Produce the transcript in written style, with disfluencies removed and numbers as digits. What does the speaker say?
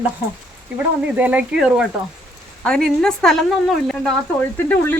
ഇവിടെ വന്ന് ഇതിലേക്ക് കയറും കേട്ടോ. അതിന് ഇന്ന സ്ഥലം എന്നൊന്നും ഇല്ല. ആ തൊഴുത്തിന്റെ ഉള്ളിൽ.